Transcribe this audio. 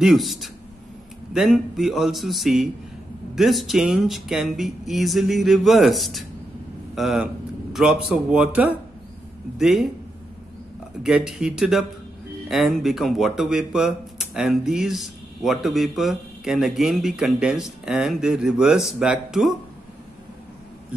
Reduced. Then we also see this change can be easily reversed. Drops of water, they get heated up and become water vapor, and these water vapor can again be condensed and they reverse back to